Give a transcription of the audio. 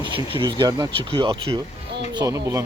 Çünkü rüzgardan çıkıyor, atıyor. Sonra bulamıyor.